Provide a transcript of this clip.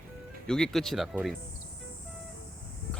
여기 끝이다, 거리.